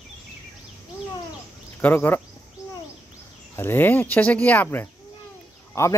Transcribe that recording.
करो करो। अरे अच्छे से किया आपने। आपने।